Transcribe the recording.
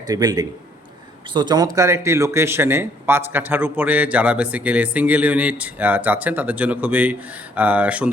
একটি building. So চমৎকার একটি লোকেশনে 5 কাঠার উপরে যারা basically single unit চাচ্ছেন তাদের জন্য খুবই সুন্দর।